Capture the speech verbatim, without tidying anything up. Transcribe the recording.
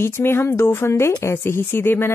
बीच में हम दो फंदे ऐसे ही सीधे बना।